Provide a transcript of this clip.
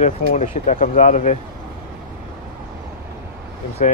Phone, the shit that comes out of it. You know what I'm saying?